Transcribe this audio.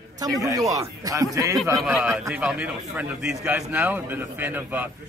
Tell me who you are. I'm Dave. I'm Dave Almeida, a friend of these guys now. I've been a fan of